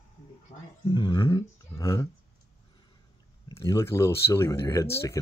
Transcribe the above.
Be quiet. Mm-hmm. Huh? You look a little silly with your head sticking.